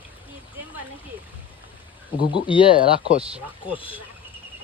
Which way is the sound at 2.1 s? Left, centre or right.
Left.